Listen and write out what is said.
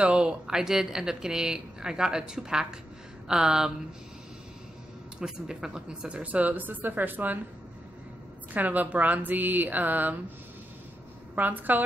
So I did end up getting, I got a 2-pack with some different looking scissors. So this is the first one. It's kind of a bronzy, bronze color.